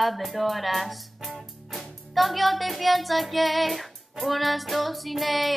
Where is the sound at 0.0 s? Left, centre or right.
Centre.